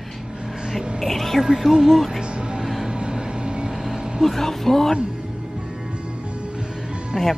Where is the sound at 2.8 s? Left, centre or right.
Right.